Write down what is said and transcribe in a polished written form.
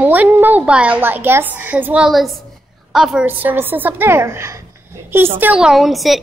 WinMobile, I guess, as well as other services up there. He still owns it.